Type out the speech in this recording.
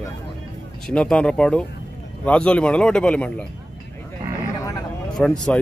చిన్నతాండ్రపాడు, రాజోలి మండలం, వడ్డేపల్లి మండలం. ఫ్రెండ్స్.